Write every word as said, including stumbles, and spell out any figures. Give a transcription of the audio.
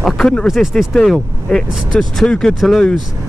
I couldn't resist this deal. It's just too good to lose.